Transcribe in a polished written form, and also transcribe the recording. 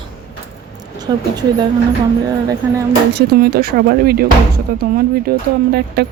সব কিছুই দেখানো কমপ্লিট। আর এখানে আমি বলছি তুমি তো সবার ভিডিও করছো, তো তোমার ভিডিও তো আমরা একটা।